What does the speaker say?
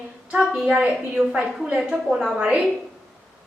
ထပြေးရတဲ့ဗီဒီယိုဖိုင်တစ်ခုလည်းထွက်ပေါ်လာပါတယ်။